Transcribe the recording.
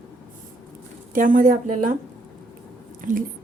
त्यामध्ये आपल्याला.